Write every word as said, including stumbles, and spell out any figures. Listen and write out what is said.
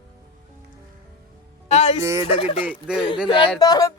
വീണ്ടും കിട്ടി. ഇത് ഇത് നേരത്തെ.